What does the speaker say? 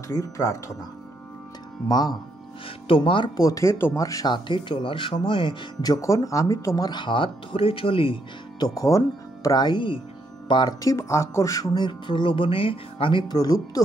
প্রার্থনা। মা, তোমার পথে তোমার সাথে চলার সময়ে যখন আমি তোমার হাত ধরে চলি, তখন প্রায়ই পার্থিব আকর্ষণের প্রলোভনে আমি প্রলুব্ধ।